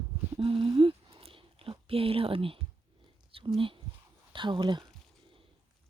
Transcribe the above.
เราเปียแล้วอันนี้ ซุมนี้เฒ่าแล้ว